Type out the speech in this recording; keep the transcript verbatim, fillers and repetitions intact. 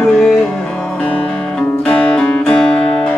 Will.